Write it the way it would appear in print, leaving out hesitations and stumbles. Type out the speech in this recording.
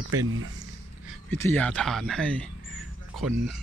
เป็น วิทยาทานให้ คน